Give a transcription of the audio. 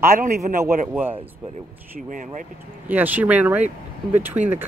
I don't even know what it was, but she ran right between. Yeah, she ran right between the